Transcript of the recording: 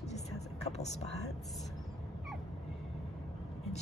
She just has a couple spots. And